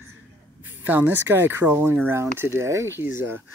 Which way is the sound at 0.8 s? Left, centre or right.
Right.